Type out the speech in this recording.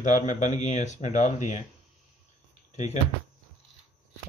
में बन गई हैं, इसमें डाल दिए हैं, ठीक है।